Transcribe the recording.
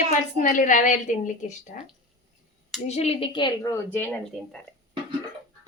Personally ರವೆಯಲ್ಲಿ ತಿನ್ಲಿಕ್ಕೆ ಇಷ್ಟ. Usually ಇದಕ್ಕೆ ಎಲ್ಲರೂ ಜೇನಲ್ಲಿ ತಿಂತಾರೆ.